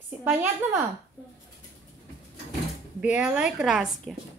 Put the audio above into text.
Понятно вам? Белой краски.